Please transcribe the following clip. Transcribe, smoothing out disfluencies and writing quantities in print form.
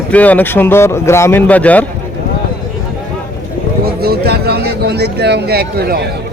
অনেক সুন্দর গ্রামীণ বাজার। রঙে গণিতের রঙে একই রঙ।